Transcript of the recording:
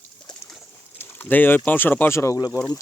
দেই ওই পাউসরা পাউসরা ওগুলো গরম।